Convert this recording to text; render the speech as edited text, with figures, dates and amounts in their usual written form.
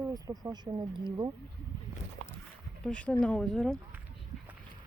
З Луфашею на діло. Прийшли на озеро.